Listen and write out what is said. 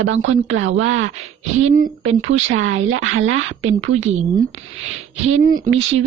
บางคนกล่าวว่า ฮินเป็นผู้ชายและฮาละห์เป็นผู้หญิง ฮินมีชีวิต